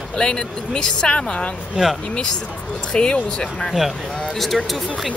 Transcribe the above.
Alleen het mist samenhang. Ja. Je mist het geheel, zeg maar. Ja. Dus door toevoeging